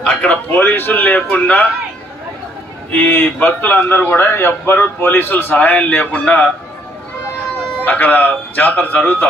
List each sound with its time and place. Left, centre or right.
0.0 s a man's voice: centre
0.5 s a man's voice: left
2.9 s a man's voice: left
7.8 s speech: left